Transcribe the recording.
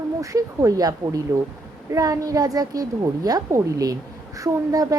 মূষিক হইয়া পড়িল। রানী রাজাকে ধরিয়া পড়িলেন। সন্ধ্যা।